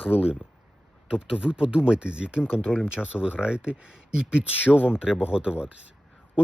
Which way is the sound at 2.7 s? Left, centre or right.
Centre.